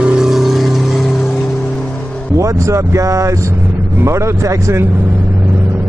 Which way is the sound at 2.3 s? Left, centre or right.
Right.